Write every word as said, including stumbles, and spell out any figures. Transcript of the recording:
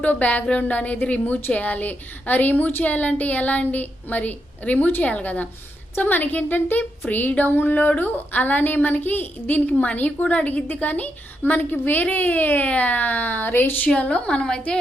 Background అనేది remove చేయాలి. Remove చేయాలంటే ఎలా అండి? మరి రిమూవ్ చేయాలి కదా. సో మనకేంటంటే ఫ్రీ డౌన్లోడు, అలానే మనకి దీనికి మనీ కూడా అడిగిద్ది, కానీ మనకి వేరే రేషియోలో మనమైతే.